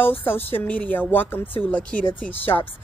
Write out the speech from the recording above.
Social media, welcome to Laketta T. Sharp's